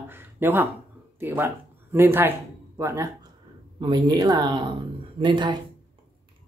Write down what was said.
Nếu hỏng thì các bạn nên thay các bạn nhé. Mà mình nghĩ là nên thay.